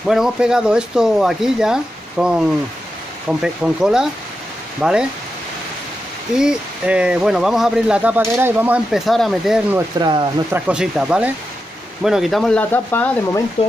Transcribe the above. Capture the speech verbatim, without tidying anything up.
Bueno, hemos pegado esto aquí ya con, con, con cola, ¿vale? Y eh, bueno, vamos a abrir la tapadera y vamos a empezar a meter nuestras, nuestras cositas, ¿vale? Bueno, quitamos la tapa de momento.